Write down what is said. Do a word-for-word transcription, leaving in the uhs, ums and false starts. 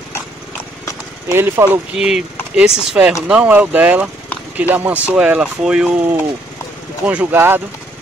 Ele falou que esses ferros não é o dela, o que ele amansou ela foi o, o conjugado.